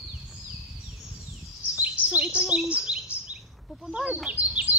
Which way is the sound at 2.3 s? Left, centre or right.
Centre.